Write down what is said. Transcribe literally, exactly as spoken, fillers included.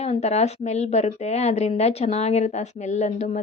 ಒಂಥರ ಸ್ಮೆಲ್ ಬರುತ್ತೆ, ಅದರಿಂದ ಚೆನ್ನಾಗಿರುತ್ತೆ ಆ ಸ್ಮೆಲ್ಲಂತೂ.